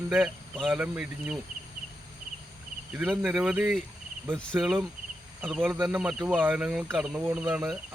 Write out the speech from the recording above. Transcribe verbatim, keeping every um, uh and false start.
പാലം ഇടിഞ്ഞു. ഇതിലെ നിരവധി ബസ്സുകളും അതുപോലെ തന്നെ മറ്റു വാഹനങ്ങളും കടന്നു പോകുന്നതാണ്.